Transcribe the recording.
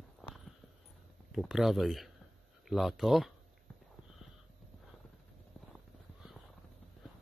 Po prawej lato.